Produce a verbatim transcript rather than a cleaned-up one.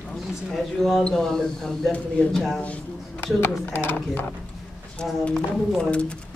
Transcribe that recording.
As you all know, I'm, a- I'm definitely a child, children's advocate. Um, number one,